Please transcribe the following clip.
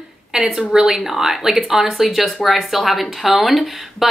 And it's really not. Like, it's honestly just where I still haven't toned. But